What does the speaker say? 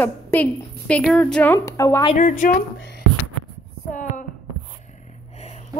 A bigger jump, a wider jump. So.